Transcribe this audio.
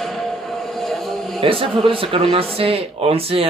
Ese juego lo sacaron hace 11